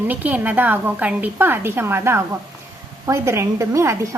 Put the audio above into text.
எண்ணிக்கை என்னதான் ஆகும்? கண்டிப்பாக அதிகமாக தான் ஆகும். இப்போ இது ரெண்டுமே அதிகம்.